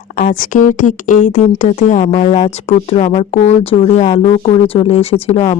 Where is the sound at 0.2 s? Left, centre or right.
Left.